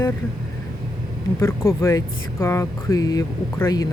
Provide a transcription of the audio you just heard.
Берковецька, Київ, Україна.